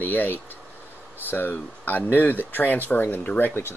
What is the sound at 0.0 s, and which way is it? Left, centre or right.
Speech, left.